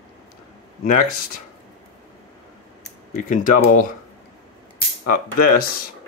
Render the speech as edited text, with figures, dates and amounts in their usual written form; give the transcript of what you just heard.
Next, we can double up this.